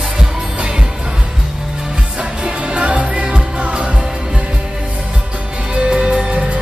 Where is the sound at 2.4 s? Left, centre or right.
Right.